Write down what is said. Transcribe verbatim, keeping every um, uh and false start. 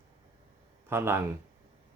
balaṃ.